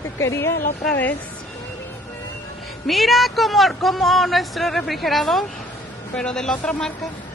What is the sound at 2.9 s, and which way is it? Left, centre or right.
Speech, centre.